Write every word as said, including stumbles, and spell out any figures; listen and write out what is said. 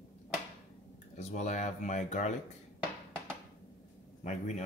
As well, I have my garlic, my green